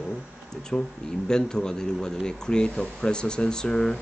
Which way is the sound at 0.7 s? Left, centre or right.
Centre.